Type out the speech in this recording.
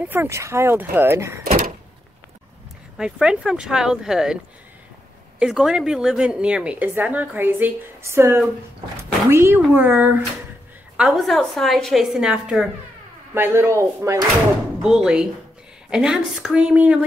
From childhood, my friend from childhood is going to be living near me. Is that not crazy? So I was outside chasing after my little bully, and I'm screaming. I'm like,